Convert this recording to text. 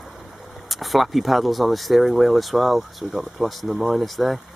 Flappy paddles on the steering wheel as well, so we've got the plus and the minus there.